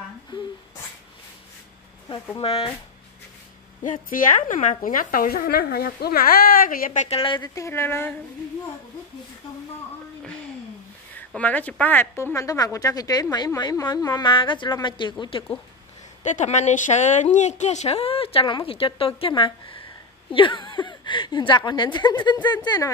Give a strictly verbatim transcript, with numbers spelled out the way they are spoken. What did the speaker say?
Mà cũng mà nhà chia nó mà cũng nhá tàu ra nó nhà cũng mà cái bài cái lời thế là là mà cái chị ba hai bùm hắn tôi mà cũng cho cái chuyện mấy mấy mấy mà mà cái chị lo mà chị cũng chị cũng thế thằng mà này sợ nhẹ kia sợ chẳng là mất cái cho tôi kia mà giờ giặc còn nên chân chân chân chân.